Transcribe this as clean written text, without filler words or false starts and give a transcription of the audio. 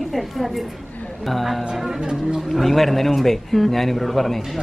നീ വരുന്നതിന് മുമ്പേ ഞാൻ ഇവരോട് പറഞ്ഞേ.